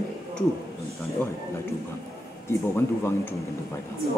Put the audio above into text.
2 lo ni ta a ni aw hei lai 2 kha tih bo kan duh vangin 2 in kan divide a.